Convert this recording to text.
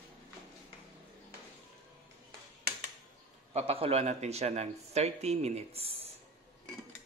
Papakuluan natin siya ng 30 minutes.